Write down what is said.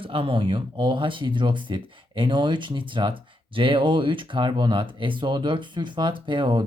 Amonyum, OH hidroksit, NO3 nitrat, CO3 karbonat, SO4 sülfat, PO.